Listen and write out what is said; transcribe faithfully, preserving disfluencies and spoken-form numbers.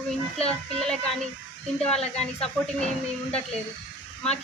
ఇంట్లో పిల్లలకు కానీ ఇంటి వాళ్ళకి కానీ సపోర్టింగ్ ఏమి ఉండట్లేదు మాకు.